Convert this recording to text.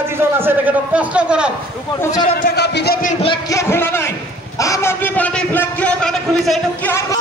যিজন আছে তেখেতক প্ৰশ্ন কৰক, ওচৰত থকা বিজেপিৰ ফ্লেগ কিয় খোলা নাই? আম আদমি পাৰ্টীৰ ফ্লেগ কিয় কাৰণে খুলিছে? এইটো কিহৰ?